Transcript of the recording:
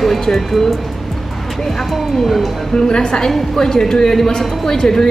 Kue jadul. Tapi aku belum ngerasain kue jadul yang dimaksud tuh kue jadul.